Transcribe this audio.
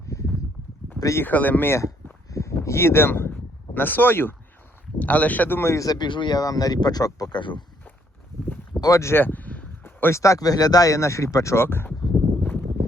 Приїхали ми, їдемо на сою, але ще думаю, забіжу, я вам на ріпачок покажу. Отже, ось так виглядає наш ріпачок.